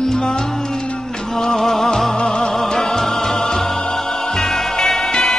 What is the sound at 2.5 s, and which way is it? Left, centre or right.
Music, centre.